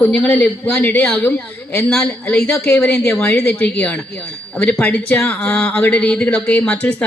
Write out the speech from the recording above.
കുഞ്ഞുങ്ങളെ ലഭിക്കുവാനിടയാകും. എന്നാൽ ഇതൊക്കെ ഇവരെ എന്ത് ചെയ്യുക, വഴിതെറ്റിക്കുകയാണ്. അവർ പഠിച്ച അവരുടെ രീതികളൊക്കെ മറ്റൊരു.